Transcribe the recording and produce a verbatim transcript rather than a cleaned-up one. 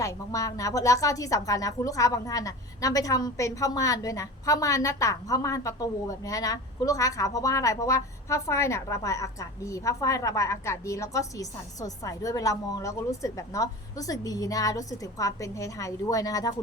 ญ่มากๆนะเพราะแล้วก็ที่สำคัญนะคุณลูกค้าบางท่านนะนำไปทำเป็นผ้าม่านด้วยนะผ้าม่านหน้าต่างผ้าม่านประตูแบบนี้นะคุณลูกค้าขาเพราะว่าอะไรเพราะว่าผ้าฝ้ายน่ะระบายอากาศดีผ้าฝ้ายระบายอากาศดีแล้วก็สีสันสดใสด้วยเวลามองแล้วก็รู้สึกแบบเนาะรู้สึกดีนะคะรู้สึกถึงความเป็นไทยๆด้วยนะคะถ้าคุณ